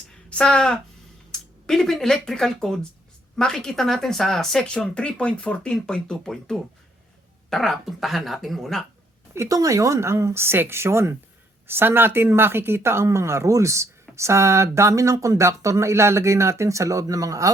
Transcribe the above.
Sa Philippine Electrical Code, makikita natin sa section 3.14.2.2. Tara, puntahan natin muna. Ito ngayon ang section. Sa natin makikita ang mga rules sa dami ng conductor na ilalagay natin sa loob ng mga.